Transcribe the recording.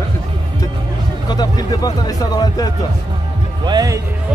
Quand t'as pris le départ, t'avais ça dans la tête? Ouais.